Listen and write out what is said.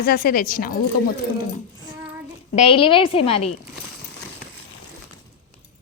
తెచ్చిన, ఊక మొత్తుకుంటున్నా. డైలీ వేర్సే మరి.